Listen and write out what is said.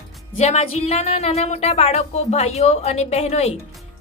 જેમાં જિલ્લાના નાના મોટા બાળકો, ભાઈઓ અને બહેનોએ.